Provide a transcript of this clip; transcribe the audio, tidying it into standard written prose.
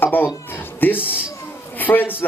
About these friends.